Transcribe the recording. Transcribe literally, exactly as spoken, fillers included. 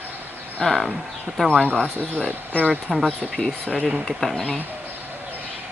Um, but they're wine glasses, but they were ten bucks a piece, so I didn't get that many.